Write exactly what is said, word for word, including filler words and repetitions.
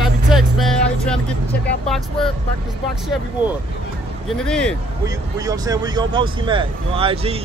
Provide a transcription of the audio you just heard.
Happy Tex, man. Out here trying to get to check out Box Work, Box, this Box Chevy War. Getting it in. Where you, where you, I'm saying, where you gonna post him at? You on I G?